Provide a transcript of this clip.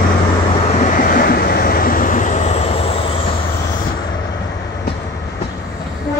(no speech)